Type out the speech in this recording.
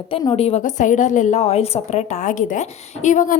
ನೋಡಿ, ಇವಾಗ ಸೈಡಲ್ಲೆಲ್ಲ oil separate ಆಗಿದೆ. ಇವಾಗ.